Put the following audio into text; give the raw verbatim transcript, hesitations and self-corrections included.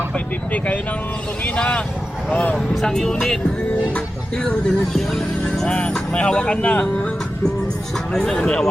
five fifty, kayo nang tumina. Oh, isang unit. Yan, may hawakan na. Ayun, may hawakan.